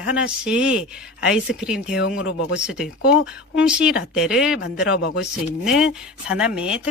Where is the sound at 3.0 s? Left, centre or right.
Left.